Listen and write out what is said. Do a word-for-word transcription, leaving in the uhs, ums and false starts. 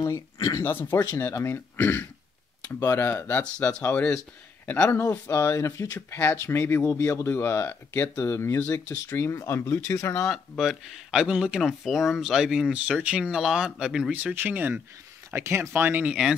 That's unfortunate. I mean, but uh, that's that's how it is. And I don't know if uh, in a future patch maybe we'll be able to uh, get the music to stream on Bluetooth or not. But I've been looking on forums, I've been searching a lot, I've been researching, and I can't find any answers.